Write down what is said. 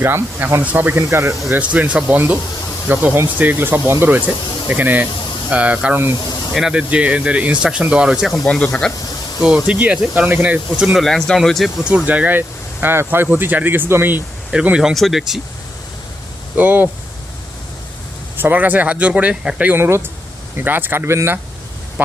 গ্রাম। এখন সব এখানকার রেস্টুরেন্ট সব বন্ধ, যত হোমস্টে এগুলো সব বন্ধ রয়েছে এখানে, কারণ এনাদের যে এদের ইনস্ট্রাকশন দেওয়া রয়েছে এখন বন্ধ থাকার। তো ঠিকই আছে, কারণ এখানে প্রচণ্ড ল্যান্সডাউন হয়েছে, প্রচুর জায়গায় ক্ষয়ক্ষতি, চারিদিকে শুধু আমি এরকমই ধ্বংসই দেখছি। তো সবার কাছে হাত জোর করে একটাই অনুরোধ, গাছ কাটবেন না।